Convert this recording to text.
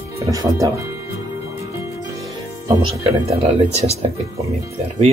Que nos faltaba. Vamos a calentar la leche hasta que comience a hervir.